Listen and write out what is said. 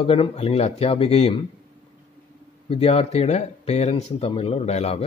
അധ്യാപകനും അല്ലെങ്കിൽ അധ്യാപികയും വിദ്യാർത്ഥിയുടെ പേരൻസും തമ്മിലുള്ള ഒരു ഡയലോഗ്.